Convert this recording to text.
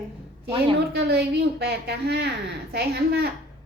เจนุชก็เลยวิ่ง8กับ5ใส่หันมา